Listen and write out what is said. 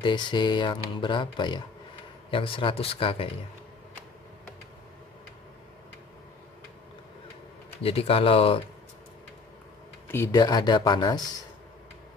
TC yang berapa ya? Yang 100K kayaknya. Jadi kalau tidak ada panas,